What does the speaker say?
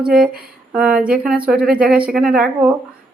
যে যেখানে সোয়েটারের জায়গায় সেখানে রাখবো।